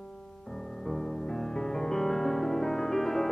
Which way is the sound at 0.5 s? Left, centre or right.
Centre.